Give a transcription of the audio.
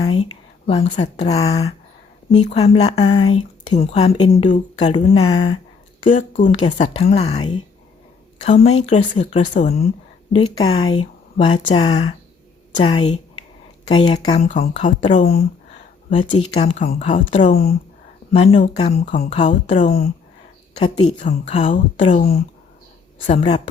วังสัตรา มีความละอายถึงความเอ็นดูกรุณา เกื้อกูลแก่สัตว์ทั้งหลาย เขาไม่กระเสือกกระสนด้วยกาย วาจา ใจ กายกรรมของเขาตรง วจีกรรมของเขาตรง มโนกรรมของเขาตรง คติของเขาตรง สำหรับ